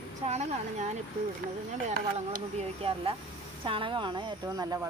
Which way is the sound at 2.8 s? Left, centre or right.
Right.